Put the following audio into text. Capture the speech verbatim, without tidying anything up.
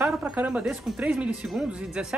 Caro pra caramba desse com três milissegundos e dezessete.